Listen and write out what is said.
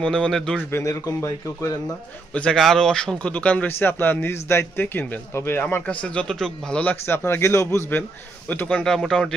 মনে মনে দুষবেন, এরকম ভাই কেউ করেন না। ওই জায়গায় আরো অসংখ্য দোকান রয়েছে, আপনারা নিজ দায়িত্বে কিনবেন। তবে আমার কাছে যতটুকু ভালো লাগছে আপনারা গেলেও বুঝবেন ওই দোকানটা মোটামুটি।